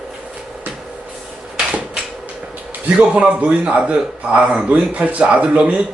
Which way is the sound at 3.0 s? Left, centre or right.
Right.